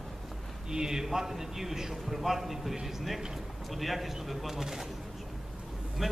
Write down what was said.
І мати надію, що приватний перевізник буде якісно виконувати цю функцію. Ми